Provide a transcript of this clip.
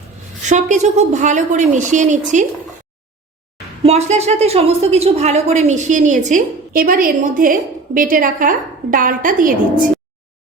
সব কিছু খুব ভালো করে মিশিয়ে নিচ্ছি। মশলার সাথে সমস্ত কিছু ভালো করে মিশিয়ে নিয়েছি। এবার এর মধ্যে বেটে রাখা ডালটা দিয়ে দিচ্ছি।